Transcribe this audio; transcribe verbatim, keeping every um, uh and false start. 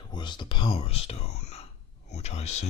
Was the Power Stone, which I sent.